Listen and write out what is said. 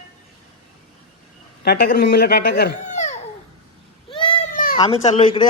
टाटा कर मम्मीला, टाटा कर. आम्ही चाललो इकडे.